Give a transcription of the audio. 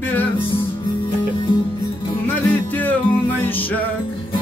Небес налетел на ишак.